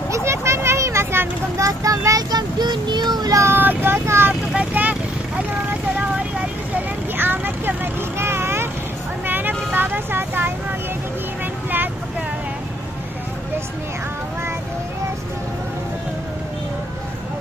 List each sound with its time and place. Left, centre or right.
0.1 s a sound: right
1.6 s child singing: right
3.5 s vehicle: right
4.6 s vehicle: right
7.2 s vehicle: right